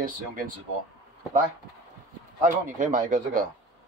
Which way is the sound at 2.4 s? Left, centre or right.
Right.